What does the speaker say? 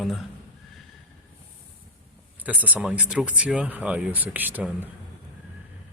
To jest ta sama instrukcja, a jest jakiś ten.